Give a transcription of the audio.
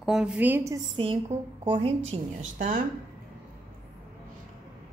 Com 25 correntinhas, tá?